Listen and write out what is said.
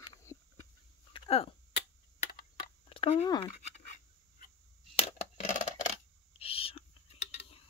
Oh. What's going on?